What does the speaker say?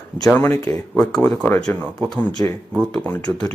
জার্মানিকে ঐক্যবদ্ধ করার জন্য প্রথম যে গুরুত্বপূর্ণ যুদ্ধটি